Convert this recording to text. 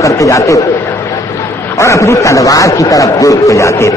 करते जाते थे और अपनी तलवार की तरफ देखते जाते थे।